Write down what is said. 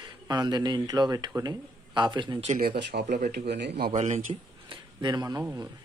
మనం దీన్ని ఇంట్లో పెట్టుకుని ఆఫీస్ నుంచి లేదా షాప్లో పెట్టుకుని మొబైల్ నుంచి దీన్ని మనం.